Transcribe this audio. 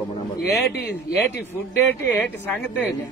ఏటి ఏటి ఫుడ్ ఏటి, ఏటి సంగతి ఏటి?